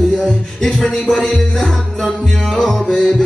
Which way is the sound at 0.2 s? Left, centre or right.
Centre.